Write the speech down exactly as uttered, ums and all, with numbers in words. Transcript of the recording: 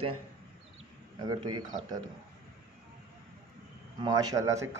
हैं, अगर तो ये खाता है तो माशाल्लाह से।